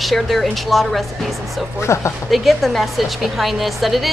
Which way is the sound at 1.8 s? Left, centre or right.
Left.